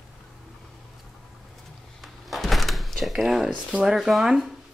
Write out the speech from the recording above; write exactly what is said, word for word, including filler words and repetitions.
Check it out. Is the letter gone?